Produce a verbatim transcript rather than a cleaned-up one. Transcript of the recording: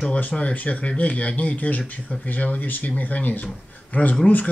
В основе всех религий одни и те же психофизиологические механизмы. Разгрузка.